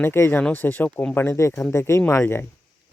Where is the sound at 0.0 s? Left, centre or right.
Left.